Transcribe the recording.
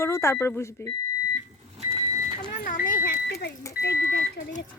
করু তারপরে বুঝবি। আমরা নামে হাঁটতে পারি না, তাই গিটার চলে গেছে।